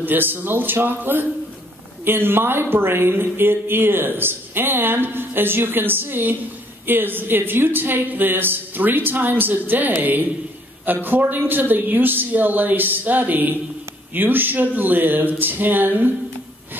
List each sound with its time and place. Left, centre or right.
0.0 s speech: right
11.1 s speech: right